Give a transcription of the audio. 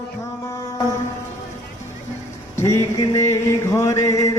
ঠিক নেই ঘরের।